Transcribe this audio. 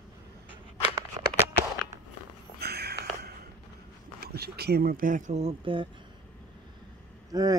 Push the camera back a little bit. All right.